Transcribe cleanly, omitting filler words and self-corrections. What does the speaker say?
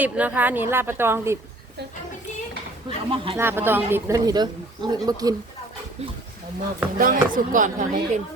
ดิบนะคะ นี่ลาบปลาตองดิบ ลาบปลาตองดิบแล้วนี่เด้อเอามากิน ต้องให้สุกก่อนค่ะถึงกิน